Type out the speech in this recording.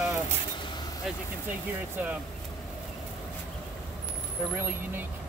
As you can see here, they're really unique.